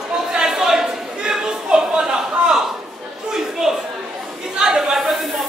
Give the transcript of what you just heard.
Until I saw it, he even spoke further. How? Through his nose. It had a vibrating.